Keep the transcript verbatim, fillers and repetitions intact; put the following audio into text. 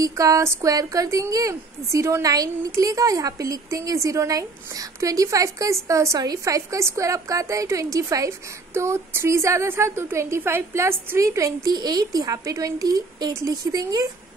का स्क्वायर कर देंगे, जीरो नाइन निकलेगा, यहाँ पे लिख देंगे zero nine. Twenty five का सॉरी फाइव का स्क्वायर आपका आता है ट्वेंटी फाइव, तो थ्री ज़्यादा था तो twenty five plus three twenty eight, यहाँ पे ट्वेंटी एट लिख देंगे।